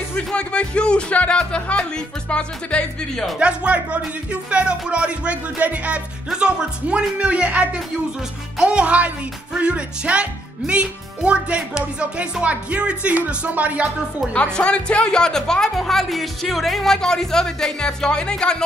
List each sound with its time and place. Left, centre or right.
0.3 s speech: centre
3.3 s speech: centre
14.3 s speech: centre